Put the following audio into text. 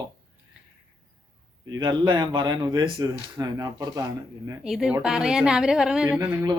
ഇതല്ല ഞാൻ പറയാൻ ഉദ്ദേശിച്ചത്, അതിനപ്പുറത്താണ്. പിന്നെ ഇത് പറയാൻ അവര് പറഞ്ഞത്. പിന്നെ നിങ്ങൾ.